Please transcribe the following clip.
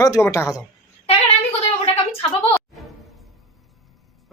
তুমি আমার টাকা দাও। টাকাটা আমি কোথায় পাবো? টাকা আমি ছাপাবো?